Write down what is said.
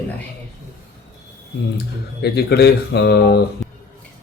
आहे. एकीकडे.